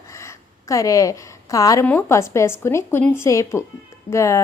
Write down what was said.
కారము పసుపు వేసుకుని కొంచెంసేపు.